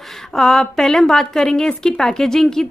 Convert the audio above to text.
पहले हम बात करेंगे इसकी पैकेजिंग की।